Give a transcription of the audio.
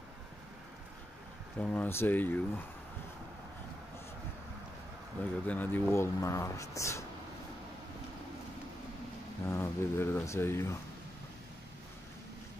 Siamo a Seiyu, la catena di Walmart. Andiamo a vedere da Seiyu.